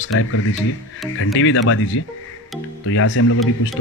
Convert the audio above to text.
Subscribe कर दीजिए, घंटे भी दबा दीजिए। तो यहाँ से हम लोग अभी कुछ तो।